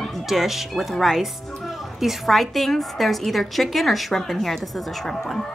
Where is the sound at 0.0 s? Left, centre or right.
Centre.